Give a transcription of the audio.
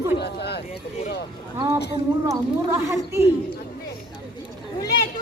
Ha, pemurah, murah hati.